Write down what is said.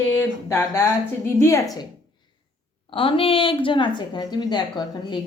দাদা আছে, দিদি আছে, অনেকজন আছে এখানে। তুমি দেখো এখানে।